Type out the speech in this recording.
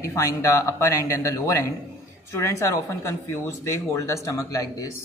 Identifying the upper end and the lower end. Students are often confused. They hold the stomach like this.